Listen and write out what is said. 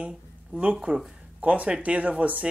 lucro. Com certeza você